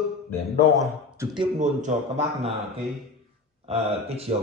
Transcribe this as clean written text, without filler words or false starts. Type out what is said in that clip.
Để em đo trực tiếp luôn cho các bác là cái chiều.